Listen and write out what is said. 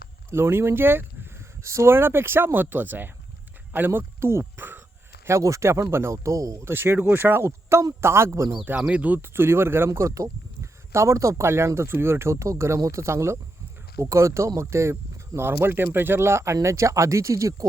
लोणी म्हणजे सुवर्णापेक्षा महत्त्वाचं आहे. आणि मग तूप, ह्या गोष्टी आपण बनवतो. तर शेठ गोशाळा उत्तम ताक बनवते. आम्ही दूध चुलीवर गरम करतो, ताबडतोब काढल्यानंतर चुलीवर ठेवतो, गरम होतं चांगलं, उकळतं. मग ते नॉर्मल टेम्परेचरला आणण्याच्या आधीची जी.